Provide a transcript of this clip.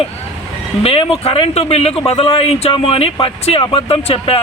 మేము కరెంటు బిల్లుకు బదలాయించాము అని పచ్చి అబద్ధం చెప్పారు.